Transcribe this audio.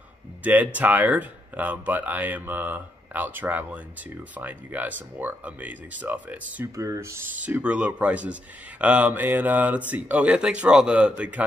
Dead tired, but I am out traveling to find you guys some more amazing stuff at super, super low prices. Let's see. Oh yeah, thanks for all the kind